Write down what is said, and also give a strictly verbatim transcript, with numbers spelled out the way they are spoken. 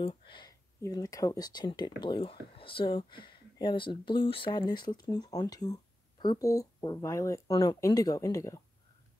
Even the coat is tinted blue. So, yeah, this is Blue Sadness. Let's move on to purple or violet, or no, indigo, indigo.